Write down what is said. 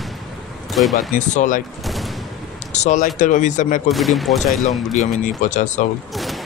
कोई बात नहीं। 100 लाइक, 100 लाइक तक अभी तक मैं कोई वीडियो में पहुंचा ही, लॉन्ग वीडियो में नहीं पहुंचा 100।